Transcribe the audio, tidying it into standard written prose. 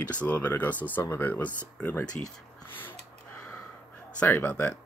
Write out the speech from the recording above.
Just a little bit ago, so some of it was in my teeth. Sorry about that.